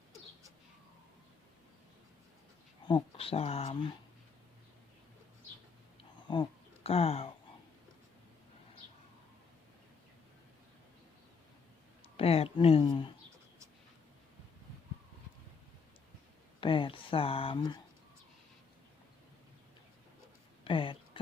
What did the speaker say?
63 69 81 83 8